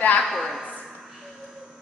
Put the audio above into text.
Backwards.